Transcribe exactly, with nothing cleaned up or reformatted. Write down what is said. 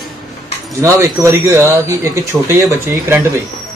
जनाब, इक बारी केह् होआ कि इक छोटे जेह् बच्चे गी करंट पेई।